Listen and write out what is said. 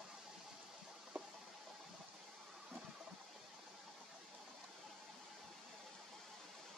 (no speech)